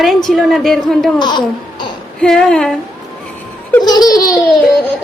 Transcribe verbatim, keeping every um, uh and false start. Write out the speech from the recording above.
Current ছিল না দেড় ঘন্টা মতো। হ্যাঁ।